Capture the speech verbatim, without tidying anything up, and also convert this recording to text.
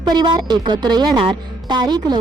परिवार एकत्र येणार. तारीख.